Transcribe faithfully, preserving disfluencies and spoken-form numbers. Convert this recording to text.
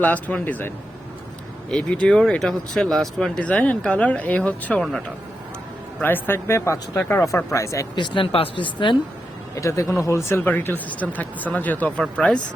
Last one design এই ভিডিওর, এটা হচ্ছে last one design and colour. এই হচ্ছে ওড়নাটা। প্রাইস থাকবে পাঁচশো টাকার অফার প্রাইস। এক পিস নেন, পাঁচ পিস নেন, এটাতে কোনো হোলসেল বা রিটেল সিস্টেম থাকতেছে না, যেহেতু অফার প্রাইস।